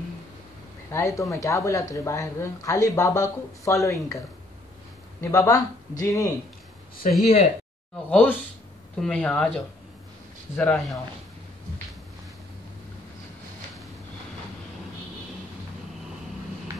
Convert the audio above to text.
भाई तो मैं क्या बोला तुझे बाहर, खाली बाबा को फॉलोइंग कर। नहीं बाबा जी नहीं। सही है गौस, तुम यहाँ आ जाओ, जरा यहाँ आओ।